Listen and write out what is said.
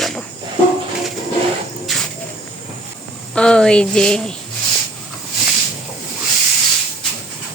ওই যে।